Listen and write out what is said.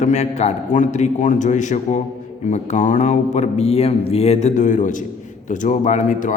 તમે કાટકોણ ત્રિકોણ જોઈ શકો, એમાં કર્ણ ઉપર BM વેધ દોર્યો છે. તો જો બાળમિત્રો.